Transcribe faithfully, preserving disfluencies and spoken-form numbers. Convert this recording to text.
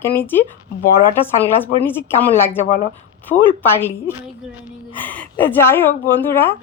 নিয়েছি, বড় একটা সানগ্লাস পরে নিয়েছি, কেমন লাগছে বলো? ফুল পাগলি। তো যাই হোক বন্ধুরা।